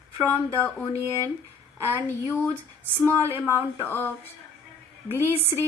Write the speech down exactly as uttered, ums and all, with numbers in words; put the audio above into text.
from the onion and use small amount of glycerin.